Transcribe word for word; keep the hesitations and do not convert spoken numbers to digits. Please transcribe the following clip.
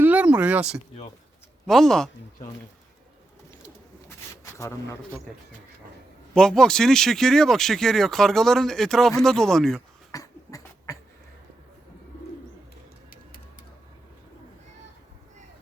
Gelirler mi buraya Yasin? Yok. Valla. İmkanı yok. Karınları tok hepsinin şu an. Bak bak senin şekeriye bak şekeriye. Kargaların etrafında dolanıyor.